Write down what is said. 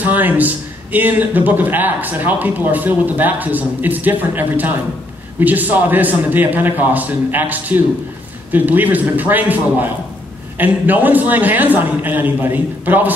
Times in the book of Acts at how people are filled with the baptism, it's different every time. We just saw this on the day of Pentecost in Acts 2. The believers have been praying for a while, and no one's laying hands on anybody, but all of a